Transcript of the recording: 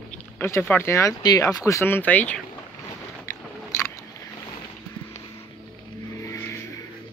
Este foarte înalt, a făcut sămânță aici.